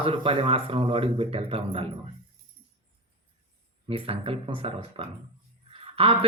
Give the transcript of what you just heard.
గాజులపాలెం ఆశ్రమంలో అడుగుపెట్టి వెళ్తూ ఉండాలి నువ్వు. మీ సంకల్పం సార్ వస్తాను. ఆ.